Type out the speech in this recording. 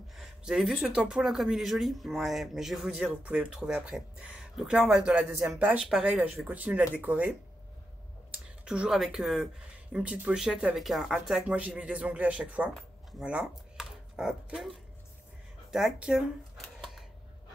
Vous avez vu ce tampon là comme il est joli? Ouais, mais je vais vous dire, vous pouvez le trouver après. Donc là, on va dans la deuxième page. Pareil, là, je vais continuer de la décorer. Toujours avec une petite pochette avec un tag. Moi, j'ai mis des onglets à chaque fois. Voilà. Hop. Tac.